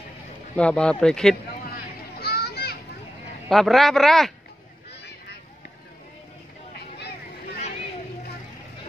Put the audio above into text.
បាទ បាល់ប្រេខិត បាទ ប្រាប្រា។